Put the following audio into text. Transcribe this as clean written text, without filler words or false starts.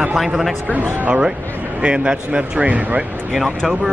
Planning for the next cruise. All right. And that's the Mediterranean, right? In October.